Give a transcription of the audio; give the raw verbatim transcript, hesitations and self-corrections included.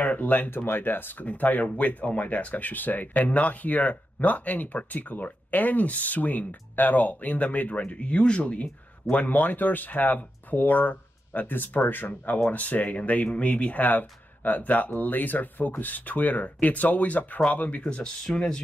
Length of my desk, entire width of my desk, I should say, and not hear not any particular, any swing at all in the mid-range. Usually, when monitors have poor uh, dispersion, I wanna say, and they maybe have uh, that laser focused tweeter, it's always a problem because as soon as